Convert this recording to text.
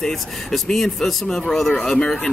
States. It's me and some of our other American